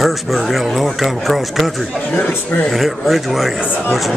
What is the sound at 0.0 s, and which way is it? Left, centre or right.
Speech, centre.